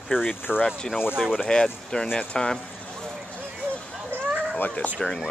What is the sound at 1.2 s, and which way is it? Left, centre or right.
Speech, centre.